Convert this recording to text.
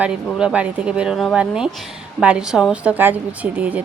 বাড়ির বউরা বাড়ি থেকে বেরোনো বার নেই, বাড়ির সমস্ত কাজ গুছিয়ে দিয়ে যেতে।